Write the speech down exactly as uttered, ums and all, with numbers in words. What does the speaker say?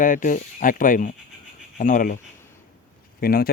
ആയിട്ട് ആക്ടറായിരുന്നു എന്ന് പറയല്ലോ. പിന്നെന്ന് വെച്ചാൽ.